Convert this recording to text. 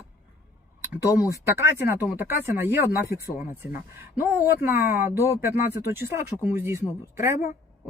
Тому така ціна, тому така ціна, є одна фіксована ціна. Ну от до 15 числа, якщо комусь дійсно треба,